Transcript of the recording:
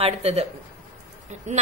அடுத்தது.